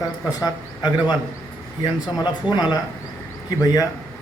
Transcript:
प्रसाद अग्रवाल यांचा मला फोन आला की भैया.